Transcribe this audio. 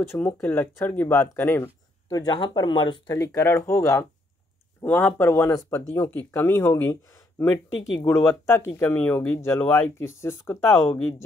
कुछ मुख्य लक्षण की बात करें तो जहाँ पर मरुस्थलीकरण होगा वहाँ पर वनस्पतियों की कमी होगी, मिट्टी की गुणवत्ता की कमी होगी, जलवायु की शुष्कता होगी,